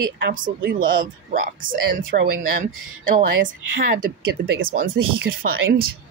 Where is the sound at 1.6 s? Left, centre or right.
Right.